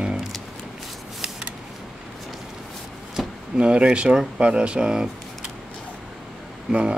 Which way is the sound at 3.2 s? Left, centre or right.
Centre.